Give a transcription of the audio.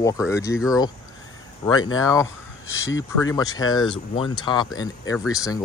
Walker OG girl. Right now, she pretty much has one top in every single